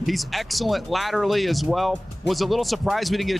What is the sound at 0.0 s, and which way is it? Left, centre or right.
Speech, centre.